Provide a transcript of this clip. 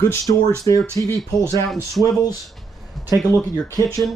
Good storage there. TV pulls out and swivels. Take a look at your kitchen.